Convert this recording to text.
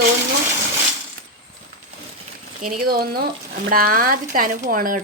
എനിക്ക് തോന്നുന്നു നമ്മുടെ ആദ്യത്തെ അനുഭവമാണ്.